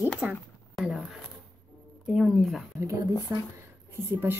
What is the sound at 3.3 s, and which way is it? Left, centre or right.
Speech, right.